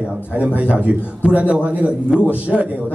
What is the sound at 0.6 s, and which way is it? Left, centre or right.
A man's voice, right.